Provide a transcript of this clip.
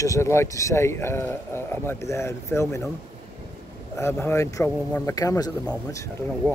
As I'd like to say, I might be there and filming them. I'm having trouble with one of my cameras at the moment. I don't know